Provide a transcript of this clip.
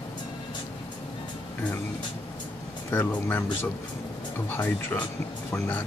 and fellow members of Hydra for not